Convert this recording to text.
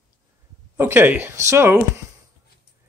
Okay, so